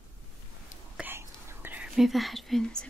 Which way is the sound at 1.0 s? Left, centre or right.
Centre.